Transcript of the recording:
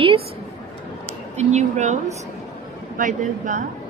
Is the new rose by Delba.